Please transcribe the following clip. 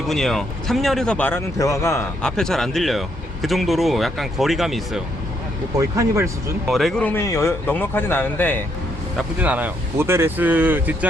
기분이에요. 3열에서 말하는 대화가 앞에 잘 안 들려요. 그 정도로 약간 거리감이 있어요. 뭐 거의 카니발 수준? Legroom이 넉넉하진 않은데 나쁘진 않아요. 모델 S.